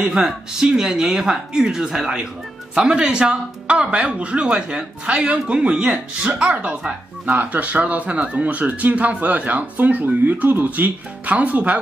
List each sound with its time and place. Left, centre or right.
0.0 s speech: centre